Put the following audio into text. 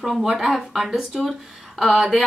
From what I have understood, they